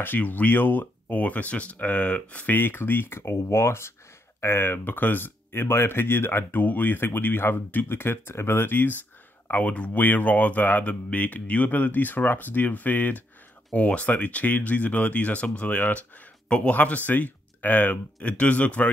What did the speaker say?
Actually real or if it's just a fake leak or what. Because in my opinion, I don't really think we need to be having duplicate abilities. I would way rather them make new abilities for Rhapsody and Phade, or slightly change these abilities or something like that. But we'll have to see. It does look very